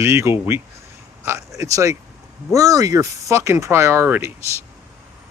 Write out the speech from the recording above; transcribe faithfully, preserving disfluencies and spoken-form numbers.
Illegal weed. Uh, it's like, where are your fucking priorities?